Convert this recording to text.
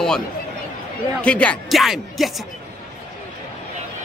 One. Keep going. Get him. Get him.